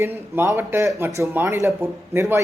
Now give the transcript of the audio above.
மாவட்ட மற்றும் மாநில நிர்வாகி.